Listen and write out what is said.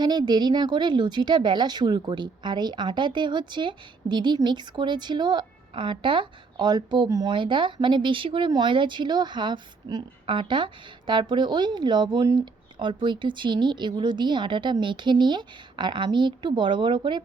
এখানে দেরি না করে লুচিটা বেলা শুরু করি। আর এই আটাতে হচ্ছে দিদি মিক্স করেছিল আটা, অল্প ময়দা, মানে বেশি করে ময়দা ছিল, হাফ আটা, তারপরে ওই লবণ, অল্প একটু চিনি, এগুলো দিয়ে আটাটা মেখে নিয়ে আর আমি একটু বড় বড় করে।